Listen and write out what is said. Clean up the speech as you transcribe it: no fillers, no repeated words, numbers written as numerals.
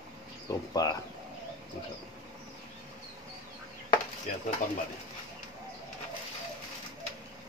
ต้มปลานะครับ แกะซะก่อนบัดนี้